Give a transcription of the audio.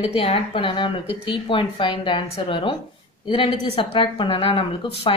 ரெண்டுத்தையும் ஆட் பண்ணனா நம்மளுக்கு 3.5 ஆன்சர் வரும். இது ரெண்டுத்தையும் சப்ராக்ட் பண்ணனா நம்மளுக்கு 5.